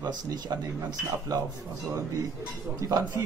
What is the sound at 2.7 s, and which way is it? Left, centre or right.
Speech, right.